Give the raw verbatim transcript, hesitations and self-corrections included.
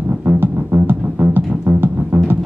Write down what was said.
(no speech)